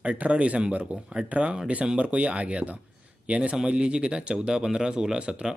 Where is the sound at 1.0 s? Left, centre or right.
Centre.